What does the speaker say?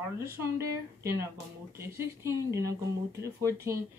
All this on there, then I'm gonna move to the 16, then I'm gonna move to the 14.